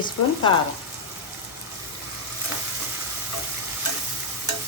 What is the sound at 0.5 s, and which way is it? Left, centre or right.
Speech, centre.